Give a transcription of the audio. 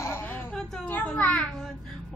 Natawa ka naman.